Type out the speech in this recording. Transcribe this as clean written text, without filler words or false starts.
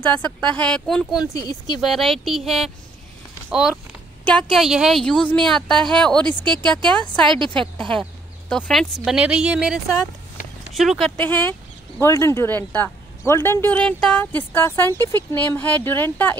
जा सकता है, कौन कौन सी इसकी वैरायटी है और क्या क्या यह यूज़ में आता है और इसके क्या क्या साइड इफ़ेक्ट है। तो फ्रेंड्स बने रहिए मेरे साथ। शुरू करते हैं गोल्डन ड्यूरेंटा। गोल्डन ड्यूरेंटा जिसका साइंटिफिक नेम है ड्यूरेंटा।